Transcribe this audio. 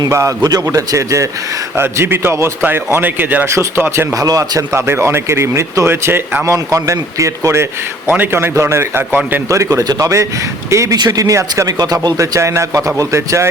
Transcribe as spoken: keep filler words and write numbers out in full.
বা গুজব উঠেছে যে আহ, জীবিত অবস্থায় অনেকে যারা সুস্থ আছেন, ভালো আছেন, তাদের অনেকেরই মৃত্যু হয়েছে। এমন কন্টেন্ট ক্রিয়েট করে অনেকে অনেক ধরনের কন্টেন্ট তৈরি করেছে। তবে এই বিষয়টি নিয়ে আজকে আমি কথা বলতে চাই না, কথা বলতে চাই।